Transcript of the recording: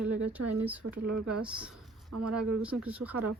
লেগে চাইনিজ পটলের গাছ। আমার আগের কিছু কিছু খারাপ।